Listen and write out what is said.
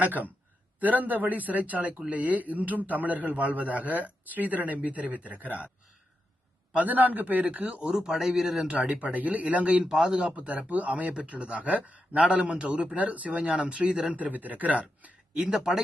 வணக்கம். திறந்தவெளி சிறைச்சாலைக்குள்ளேயே இன்றும் தமிழர்கள் வாழ்வதாக ஸ்ரீதரன் எம்பி தெரிவித்திருக்கிறார். 14 பேருக்கு ஒரு படைவீரர் என்ற அடிப்படையில் இலங்கையின் பாதுகாப்பு தரப்பு அமையப்பெற்றுள்ளதாக நாடாளுமன்ற உறுப்பினர் சிவஞானம் ஸ்ரீதரன் தெரிவித்திருக்கிறார். இந்த படை